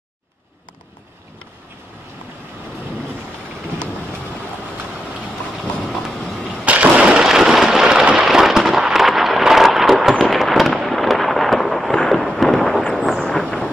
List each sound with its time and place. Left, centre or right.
5.8 s vehicle: centre
6.5 s a sound: centre
7.2 s firecracker: centre
10.3 s fireworks: centre